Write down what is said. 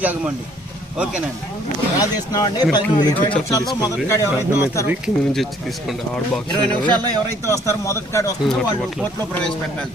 జగమండి. ఓకేనండి, తీస్తున్నామండి. 10 20 నిమిషాల్లో మొదటి కాడ ఎవరైతే వస్తారో, కింద నుంచి వచ్చి తీసుకోండి. ఆడ బాక్స్ 20 నిమిషాల్లో ఎవరైతే వస్తారో మొదటి కాడ వస్తుందో వాళ్ళు కోర్టులో ప్రవేశపెట్టాలి.